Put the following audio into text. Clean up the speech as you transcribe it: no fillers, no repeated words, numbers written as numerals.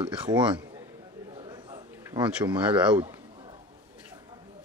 الاخوان هانتوما ها العود.